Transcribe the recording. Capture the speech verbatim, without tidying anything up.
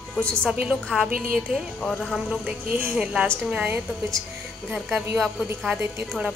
कुछ सभी लोग खा भी लिए थे और हम लोग देखिए लास्ट में आए हैं, तो कुछ घर का व्यू आपको दिखा देती हूँ थोड़ा।